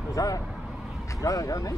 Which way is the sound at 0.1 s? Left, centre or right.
Left.